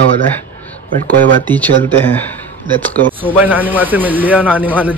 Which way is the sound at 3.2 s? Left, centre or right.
Centre.